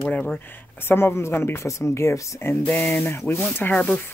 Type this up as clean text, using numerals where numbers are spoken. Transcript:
Whatever. Some of them is going to be for some gifts. And then we went to Harbor.